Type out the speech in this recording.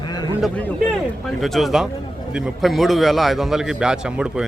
ఇంకా చూద్దాం. ఇది 33,500కి బ్యాచ్ అమ్ముడుపోయింది.